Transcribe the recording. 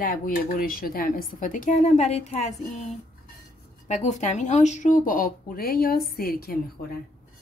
لبوی برش شده هم استفاده کردم برای تزیین و گفتم این آش رو با آبغوره یا سرکه می‌خورن.